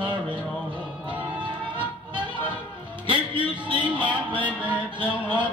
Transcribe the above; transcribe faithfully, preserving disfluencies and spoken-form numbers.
Hurry home. If you see my baby, tell her.